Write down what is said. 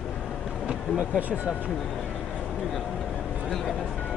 Հիմա քաշես առջև։